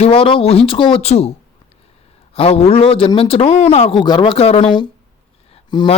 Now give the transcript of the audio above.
వారో ఊహించుకోవచ్చు. ఆ ఊళ్ళో జన్మించడం నాకు గర్వకారణం.